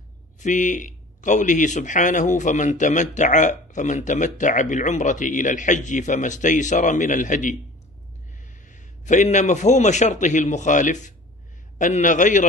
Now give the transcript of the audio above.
في قوله سبحانه: فمن تمتع بالعمرة إلى الحج فما استيسر من الهدي، فإن مفهوم شرطه المخالف أن غير.